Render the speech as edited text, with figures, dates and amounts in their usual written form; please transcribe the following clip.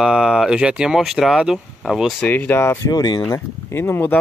Eu já tinha mostrado a vocês da Fiorino, né? E não muda.